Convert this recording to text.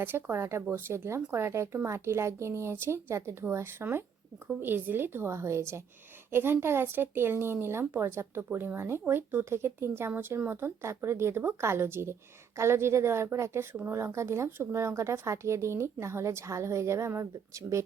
আছে কড়াটা বসিয়ে দিলাম। কড়াটা একটু মাটি লাগিয়ে নিয়েছি যাতে ধোয়ার সময় খুব ইজিলি ধোয়া হয়ে যায়। এখানটা গাছটায় তেল নিয়ে নিলাম পর্যাপ্ত পরিমাণে, ওই 2 থেকে 3 চামচের মতন। তারপরে দিয়ে দেবো কালো জিরে। কালো জিরে দেওয়ার পর একটা শুকনো লঙ্কা দিলাম। শুকনো লঙ্কাটা ফাটিয়ে দিইনি, না হলে ঝাল হয়ে যাবে আমার।